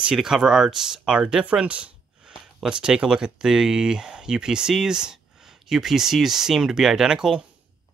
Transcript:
See, the cover arts are different. Let's take a look at the UPCs. UPCs seem to be identical.